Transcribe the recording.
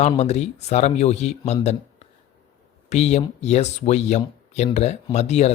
மந்திரி சரம் யோகி மந்தன் PMSYM என்ற மத்திய.